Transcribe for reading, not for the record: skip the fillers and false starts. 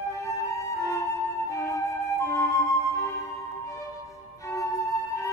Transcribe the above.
(no speech)